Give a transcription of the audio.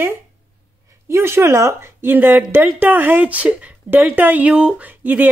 யூஸ்வலாக இந்த delta H, delta U இது.